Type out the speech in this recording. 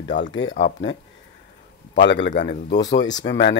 डाल के आपने पालक लगाने। तो दोस्तों इसमें मैंने।